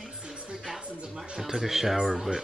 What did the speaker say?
I took a shower, but